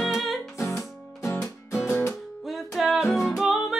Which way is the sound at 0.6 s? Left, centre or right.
Left.